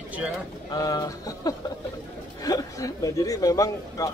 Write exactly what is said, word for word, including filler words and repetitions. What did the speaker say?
Uh, nah jadi memang.